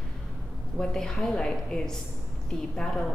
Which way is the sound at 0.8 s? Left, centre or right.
Centre.